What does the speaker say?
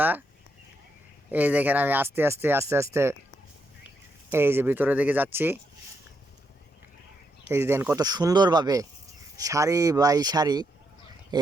এই দেখেন আমি আস্তে আস্তে আস্তে আস্তে এই যে ভিতরের দিকে যাচ্ছি। এই যে দেখেন কত সুন্দরভাবে সারি বাই সারি।